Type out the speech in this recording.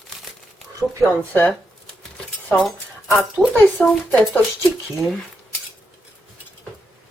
Chrupiące są. A tutaj są te tościki.